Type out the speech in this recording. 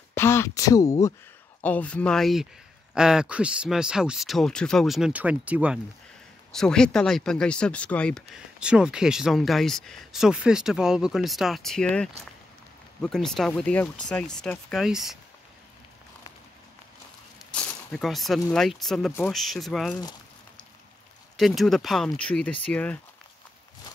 Part 2 of my Christmas house tour 2021. So hit the like button, guys, subscribe, turn notifications on, guys. So first of all, we're going to start here. We're going to start with the outside stuff, guys. I got some lights on the bush as well. Didn't do the palm tree this year.